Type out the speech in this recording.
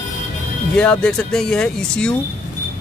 ये आप देख सकते हैं, ये है ECU।